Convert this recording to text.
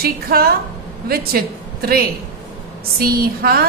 Shikha Vichitre. Singha.